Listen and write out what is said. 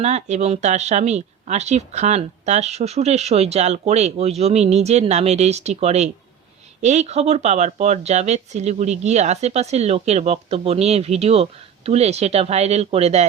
এবং তার স্বামী আসিফ খান তার শ্বশুরের সই জাল করে ওই জমি নিজের নামে রেজিস্ট্রি করে। এই খবর পাওয়ার পর জাভেদ শিলিগুড়ি গিয়ে আশেপাশের লোকের বক্তব্য নিয়ে ভিডিও তুলে সেটা ভাইরাল করে দেয়।